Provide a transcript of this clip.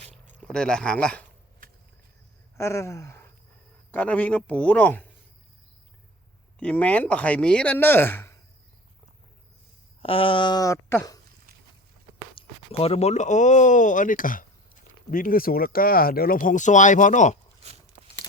ก็ได้หลายหางละ การน้ำพริกน้ำปูเนาะ ที่แม้นปะไข่หมีนั่นเนอะ ตะ พอจะบนแล้ว โอ้ อันนี้กะ บินขึ้นสูงแล้วก้า เดี๋ยวเราพองซอยพอเนาะ